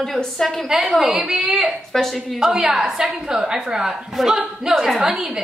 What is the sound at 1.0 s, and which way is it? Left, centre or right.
Speech, centre.